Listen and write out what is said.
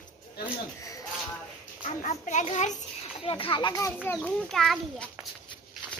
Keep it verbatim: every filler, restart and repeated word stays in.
हम अपने घर, अपने खाला घर से घूम के आ गई है।